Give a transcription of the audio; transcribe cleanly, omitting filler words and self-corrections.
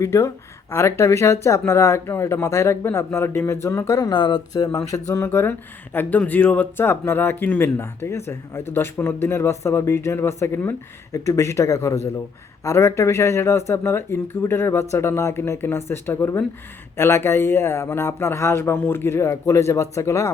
Video. আরেকটা বিষয় হচ্ছে আপনারা এটা মাথায় রাখবেন, আপনারা ডিমের জন্য করেন আর হচ্ছে মাংসের জন্য করেন, একদম জিরো বাচ্চা আপনারা কিনবেন না, ঠিক আছে? হয়তো 10-15 দিনের বাচ্চা বা 20 দিনের বাচ্চা কিনবেন, একটু বেশি টাকা খরচ হলেও। আরও একটা বিষয় সেটা হচ্ছে আপনারা ইনকিউবেটরের বাচ্চাটা না কিনে কেনার চেষ্টা করবেন। এলাকায় মানে আপনার হাঁস বা মুরগির কোলে যে বাচ্চাগুলো।